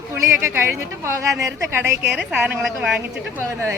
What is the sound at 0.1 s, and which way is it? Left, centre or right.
A woman's voice, right.